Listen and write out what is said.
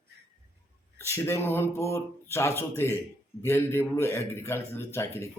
সিদাইমোহনপুর চাচুতে BLW এগ্রিকালচারের চাকরি।